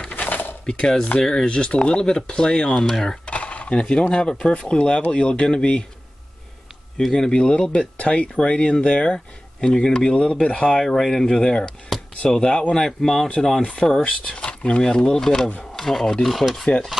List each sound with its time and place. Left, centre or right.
0.1 s a sound: left
0.7 s speech: centre
3.3 s a sound: left
4.1 s speech: left
7.0 s speech: centre
7.3 s speech: left
12.7 s speech: centre
13.6 s speech: left
16.3 s speech: centre